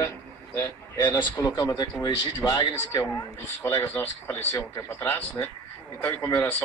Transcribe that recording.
Né? Nós colocamos até com o Egídio Agnes, que é um dos colegas nossos que faleceu um tempo atrás, né? Então, em comemoração